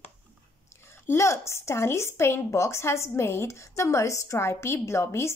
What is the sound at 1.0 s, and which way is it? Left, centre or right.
Speech, left.